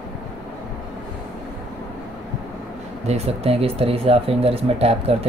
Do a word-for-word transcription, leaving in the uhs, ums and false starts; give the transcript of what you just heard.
देख सकते हैं कि इस तरीके से आप फिंगर इसमें टैप करते।